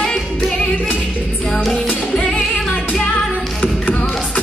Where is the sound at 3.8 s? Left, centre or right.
Left.